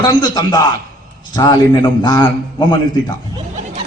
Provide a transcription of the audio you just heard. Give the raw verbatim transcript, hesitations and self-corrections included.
தொடர்ந்து தந்தார். ஸ்டாலின் எனும் நான். மாமா நிறுத்திட்டான்.